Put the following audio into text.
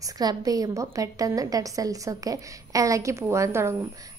Scrub ചെയ്യുമ്പോൾ പെട്ടെന്ന് dead സെൽസൊക്കെ ഇളകി പോകാൻ തുടങ്ങും.